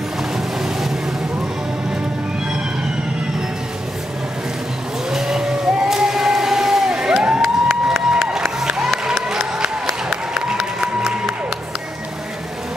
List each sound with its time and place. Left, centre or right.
0.6 s vehicle: centre
5.1 s vehicle: centre
5.9 s a sound: centre
7.8 s crowd: centre
8.2 s applause: centre